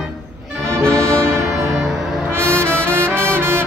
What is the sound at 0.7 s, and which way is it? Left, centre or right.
Music, right.